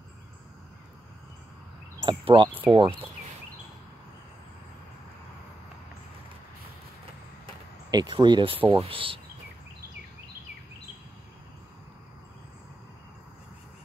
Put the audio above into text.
Have brought forth a creative force.